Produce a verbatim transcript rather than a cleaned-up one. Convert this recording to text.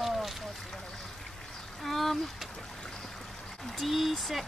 Um, D six.